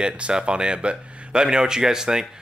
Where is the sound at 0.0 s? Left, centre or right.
Centre.